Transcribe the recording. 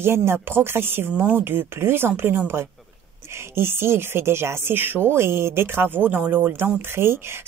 Deviennent progressivement de plus en plus nombreux. Ici, il fait déjà assez chaud et des travaux dans le hall d'entrée.